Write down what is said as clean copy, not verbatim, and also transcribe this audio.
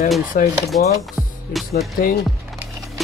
Inside the box, it's nothing.